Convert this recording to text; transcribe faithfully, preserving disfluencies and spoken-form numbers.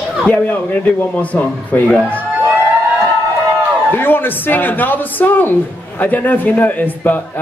Yeah, we are. We're going to do one more song for you guys. Do you want to sing Uh, another song? I don't know if you noticed, but.